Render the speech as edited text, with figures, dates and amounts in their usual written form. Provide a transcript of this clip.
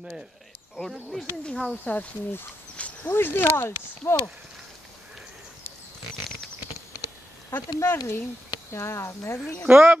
Das wissen die Hausarzt nicht. Wo ist die Holz? Wo? Hat der Merlin? Ja, Merlin. Komm!